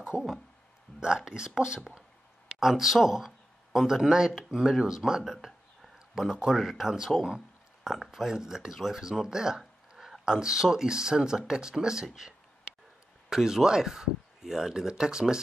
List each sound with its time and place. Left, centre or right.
0.1 s a sound: left
0.9 s speech: centre
2.6 s speech: centre
13.3 s speech: centre